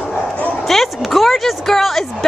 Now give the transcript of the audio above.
This gorgeous girl is